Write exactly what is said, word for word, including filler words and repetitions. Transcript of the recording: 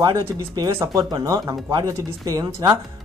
Quad H டிஸ்பிளேவே support பண்ணும். நம்ம quad H display இருந்துச்சுன்னா.